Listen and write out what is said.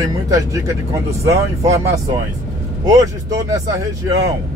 Tem muitas dicas de condução e informações. Hoje estou nessa região.